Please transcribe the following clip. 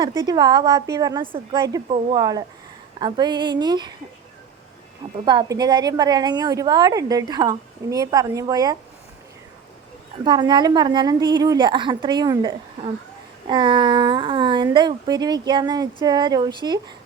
നിർത്തിയിട്ട് വാ വാപ്പി പറഞ്ഞാൽ സുഖമായിട്ട് പോവും ആൾ. അപ്പോൾ ഇനി അപ്പോൾ പാപ്പിന്റെ കാര്യം പറയുകയാണെങ്കിൽ ഒരുപാടുണ്ട് കേട്ടോ. ഇനി പറഞ്ഞു പോയാൽ പറഞ്ഞാലും പറഞ്ഞാലും തീരൂല, അത്രയും ഉണ്ട്. എന്താ ഉപ്പേരി വയ്ക്കാന്ന് വെച്ചാൽ രോഷി.